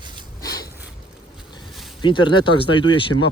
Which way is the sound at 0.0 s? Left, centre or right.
Centre.